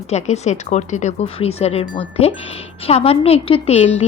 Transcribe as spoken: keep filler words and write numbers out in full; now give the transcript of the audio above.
এটাকে সেট করতে দেবো ফ্রিজারের মধ্যে। সামান্য একটু তেল দিয়ে।